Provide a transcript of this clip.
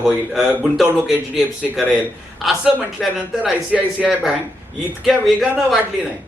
होईल, गुंतवणूक HDFC करेल असं म्हटल्यानंतर ICICI bank इतक्या वेगानं वाढली नाही.